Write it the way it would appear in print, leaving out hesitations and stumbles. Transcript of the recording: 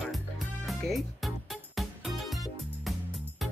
Okay?